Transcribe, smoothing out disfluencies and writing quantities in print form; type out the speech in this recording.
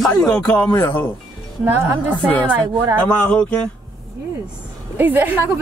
How you gonna call me a hoe? No, I'm just saying like what I. Am I a hoe, Ken? Yes. Is that not gonna